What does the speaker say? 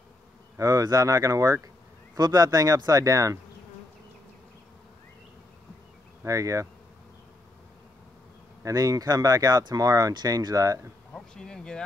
Oh, is that not going to work? Flip that thing upside down. There you go. And then you can come back out tomorrow and change that. I hope she didn't get out.